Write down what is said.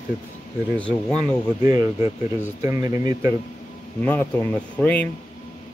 There is a one over there that there is a 10 millimeter nut on the frame.